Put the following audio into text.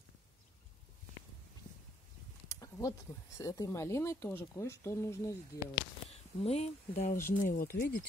Вот с этой малиной тоже кое-что нужно сделать. Мы должны, вот видите,